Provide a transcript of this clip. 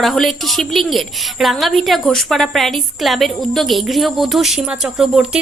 হলো একটি শিবলিঙ্গের। রাঙ্গাভিটা ঘোষপাড়া প্যারিস ক্লাবের উদ্যোগে গৃহবধূ সীমা চক্রবর্তীর।